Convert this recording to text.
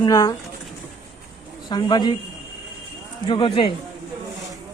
না সাংবাদিক জগতে।